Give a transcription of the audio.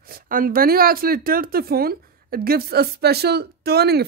And when you actually tilt the phone, it gives a special turning